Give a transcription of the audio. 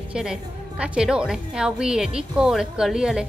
Trên này các chế độ này, heavy này, disco này, clear này.